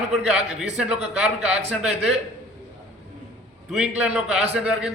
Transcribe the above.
రీసెంట్లో ఒక కార్మిక యాక్సిడెంట్ అయితే 2 ఇంక్లైన్లో ఒక యాక్సిడెంట్ జరిగింది.